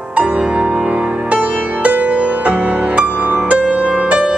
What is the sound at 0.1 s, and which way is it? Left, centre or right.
Music, right.